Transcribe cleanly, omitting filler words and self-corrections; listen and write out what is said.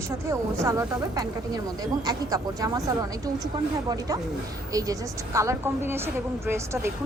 সাথে ও সালোয়ারটা হবে প্যান্ট কাটিং এর মধ্যে এবং একই কাপড় জামা সালোয়ার। একটু উঁচু কন ভাই বডিটা। এই যে just colour combination এবং ড্রেসটা দেখুন।